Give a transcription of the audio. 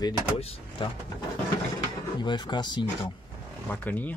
Ver depois, tá? E vai ficar assim então, bacaninha.